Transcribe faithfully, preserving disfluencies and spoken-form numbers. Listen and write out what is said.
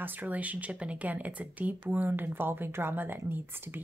Relationship. And again, it's a deep wound involving drama that needs to be